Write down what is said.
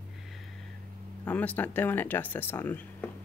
Almost not doing it justice on.